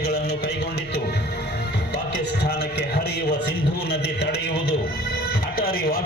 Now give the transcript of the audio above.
ಗಳನ್ನು ಕೈಗೊಂಡಿತು. ಪಾಕಿಸ್ತಾನಕ್ಕೆ ಹರಿಯುವ ಸಿಂಧೂ ನದಿ ತಡೆಯುವುದು, ಅಟಾರಿ.